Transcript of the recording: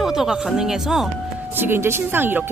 오더가 가능해서 지금 이제 신상 이렇게.